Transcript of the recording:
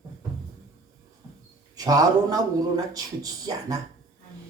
좌로나 우로나 치우치지 않아.